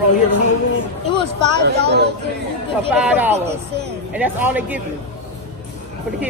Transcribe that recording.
It was $5 and you could For get it for $5. 50 cents. And that's all they give you for the kids.